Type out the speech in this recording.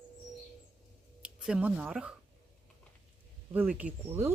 Це монарх, великий колеус.